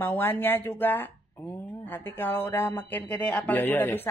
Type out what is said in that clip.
Kemauannya juga. Oh. Nanti kalau udah makin gede, apalagi udah Biaya ya? Bisa.